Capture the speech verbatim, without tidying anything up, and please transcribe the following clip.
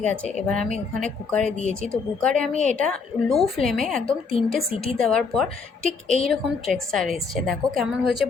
গেছে। এবার আমি ওখানে কুকারে দিয়েছি। তো কুকারে আমি এটা লো ফ্লেমে একদম তিনটে সিটি দেওয়ার পর ঠিক এই রকম টেক্সচার এসছে। দেখো কেমন হয়েছে।